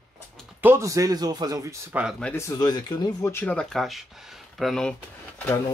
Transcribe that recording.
Todos eles eu vou fazer um vídeo separado, mas desses dois aqui eu nem vou tirar da caixa para não.